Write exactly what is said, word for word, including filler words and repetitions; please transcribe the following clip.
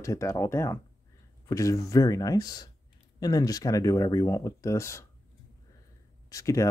Rotate that all down, which is very nice. And then just kinda do whatever you want with this. Just get out.